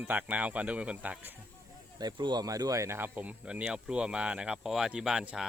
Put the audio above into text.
ตักนะครับควานดุ๊กเป็นคนตัก ได้พลั่วมาด้วยนะครับ ผมวันนี้เอาพลั่วมานะครับ เพราะว่าที่บ้านช้า